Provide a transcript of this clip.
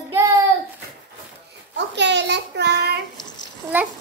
Go. Okay, let's try. Let's.